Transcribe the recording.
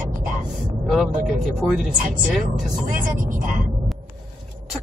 여러분들께 이렇게 보여드릴 수 있게 됐습니다. 우회전입니다.